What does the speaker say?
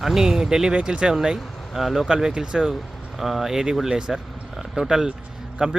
అన్ని ఢిల్లీ వెహికల్సే ఉన్నాయి. Local vehicles ఏది కూడా లేదు sir. Total complete.